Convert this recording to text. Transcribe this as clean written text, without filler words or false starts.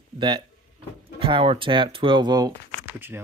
That PowerTap 12 volt, put you down.